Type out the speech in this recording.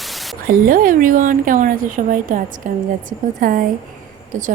Hello everyone, কেমন আছে সবাই? তো আজকে আমি যাচ্ছি কোথায়? তো।